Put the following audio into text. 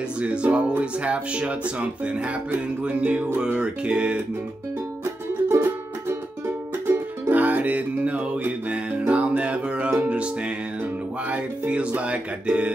Is always half shut. Something happened when you were a kid. I didn't know you then, and I'll never understand why it feels like I did.